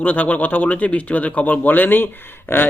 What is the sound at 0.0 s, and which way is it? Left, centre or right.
A man's voice, left.